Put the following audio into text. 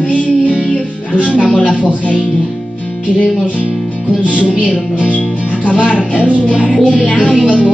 Buscamos a fogueira, queremos consumirnos, acabarnos un derriba do.